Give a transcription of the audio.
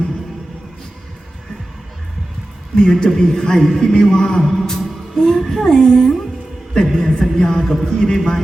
เนียนจะมีใครที่ไม่ว่า เอ๊ะพี่แหวง แต่เนียนสัญญากับพี่ได้ไหม